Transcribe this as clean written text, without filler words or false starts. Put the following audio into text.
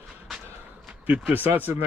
Підписатися на